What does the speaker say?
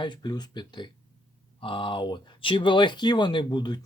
В плюс піти. А от. Чи легкі вони будуть?